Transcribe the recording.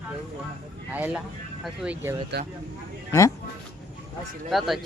આયલા હસવાઈ ગયા તો. હે? તો.